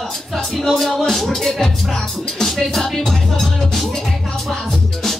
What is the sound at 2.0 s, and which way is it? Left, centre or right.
Music, centre.